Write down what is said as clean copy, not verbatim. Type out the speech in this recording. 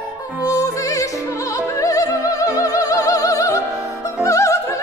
Vous échappera.